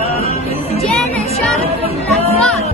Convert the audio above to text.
جينا نشارككم الأفراح.